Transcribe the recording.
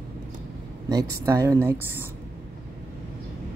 Next tayo, next.